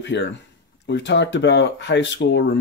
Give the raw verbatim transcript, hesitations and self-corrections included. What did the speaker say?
Here. We've talked about high school.